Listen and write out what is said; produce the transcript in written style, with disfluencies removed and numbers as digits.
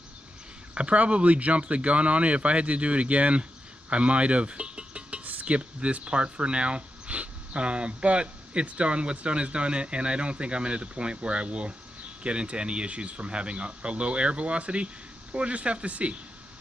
I probably jumped the gun on it. If I had to do it again, I might have skipped this part for now. But it's done. What's done is done, and I don't think I'm at the point where I will get into any issues from having a low air velocity. But we'll just have to see.